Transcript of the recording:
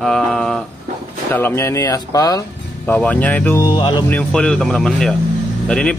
Dalamnya ini aspal, bawahnya itu aluminium foil teman-teman ya. Dan ini